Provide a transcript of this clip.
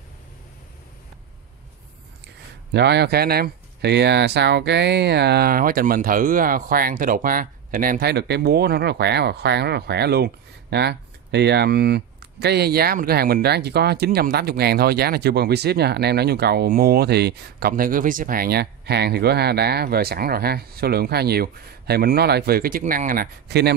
Rồi ok anh em, thì sau cái quá trình mình thử khoan thử đục ha, thì anh em thấy được cái búa nó rất là khỏe và khoan rất là khỏe luôn ha. Thì cái giá mình cửa hàng mình bán chỉ có 980.000 thôi, giá này chưa bao gồm phí ship nha. Anh em đã nhu cầu mua thì cộng thêm cái phí ship hàng nha. Hàng thì cửa hàng đã về sẵn rồi ha, số lượng khá nhiều. Thì mình nói lại về cái chức năng này nè, khi anh em.